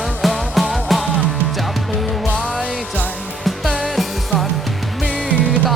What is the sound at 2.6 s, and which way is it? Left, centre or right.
Music, right.